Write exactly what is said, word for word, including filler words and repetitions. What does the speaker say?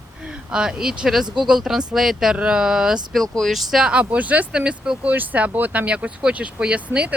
А, І через Google Translator е, спілкуєшся, або жестами спілкуєшся, або там якось хочеш пояснити.